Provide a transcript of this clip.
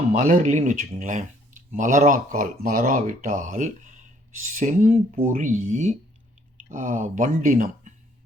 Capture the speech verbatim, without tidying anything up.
மலர்லின்னு வச்சுக்கோங்களேன், மலராக்கால் மலராவிட்டால் செம்பொறி வண்டினம்.